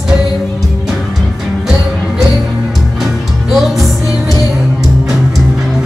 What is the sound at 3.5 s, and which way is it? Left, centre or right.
Music, centre.